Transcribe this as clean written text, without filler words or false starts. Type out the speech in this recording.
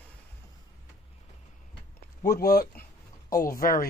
Woodwork, all very,